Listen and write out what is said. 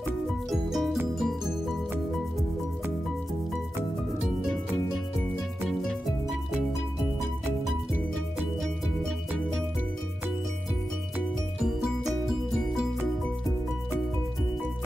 (no speech)